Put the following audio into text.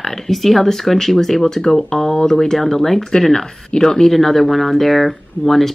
You see how the scrunchie was able to go all the way down the length? Good enough. You don't need another one on there. One is